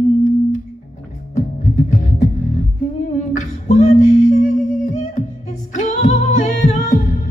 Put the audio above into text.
What the hell is going on?